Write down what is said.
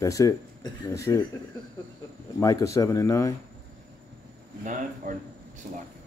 That's it. That's it. Micah 7 and 9. 9 or Salaki?